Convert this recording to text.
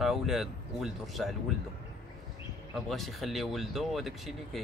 راه ولاد ولدو رجع لولدو، ما بغاش يخلي ولدو، وداكشي اللي كاين.